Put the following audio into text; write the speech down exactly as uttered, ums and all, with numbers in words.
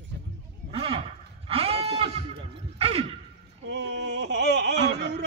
Awas. Oh,